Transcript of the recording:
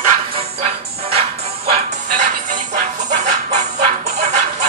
Now let me see you rock, rock, rock, rock, rock, rock, rock.